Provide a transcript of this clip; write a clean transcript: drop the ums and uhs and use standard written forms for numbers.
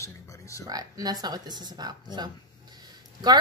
Anybody. So. Right, and that's not what this is about. So.